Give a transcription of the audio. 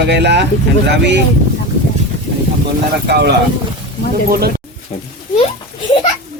बघायला आणि रावी आणि हा बोलणारा कावळा. बोलत.